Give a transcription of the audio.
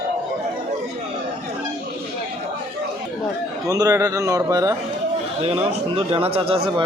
বন্ধুরা, এটা একটা নর পায়রা, দেখে নাও, সুন্দর ডানা চাচা আছে।